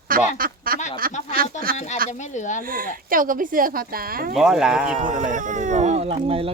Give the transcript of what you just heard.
บอก มะพร้าวต้นนั้นอาจจะไม่เหลือลูกอ่ะ เจ้าก็ไปเสื้อเขาตา บ่ล่ะ พูดอะไรนะ อ๋อหลังไมค์